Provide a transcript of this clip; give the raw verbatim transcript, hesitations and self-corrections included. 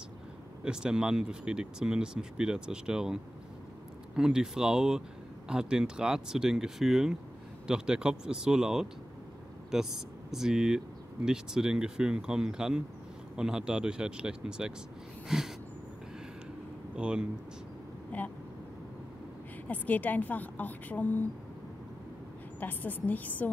Ist der Mann befriedigt, zumindest im Spiel der Zerstörung. Und die Frau hat den Draht zu den Gefühlen, doch der Kopf ist so laut, dass sie nicht zu den Gefühlen kommen kann und hat dadurch halt schlechten Sex. Und ja. Es geht einfach auch darum, dass das nicht so